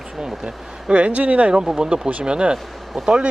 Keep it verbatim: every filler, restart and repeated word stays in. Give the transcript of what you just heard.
수동 못해. 그리고 엔진이나 이런 부분도 보시면은 뭐 떨리.